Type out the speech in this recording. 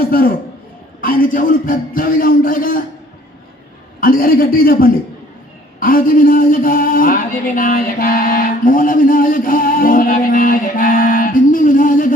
చేస్తారు. ఆయన చెవులు పెద్దవిగా ఉంటాయిగా, అందుకని గట్టిగా చెప్పండి. ఆది వినాయక, ఆది వినాయక, మూల వినాయక, మూల వినాయక, బిందు వినాయక.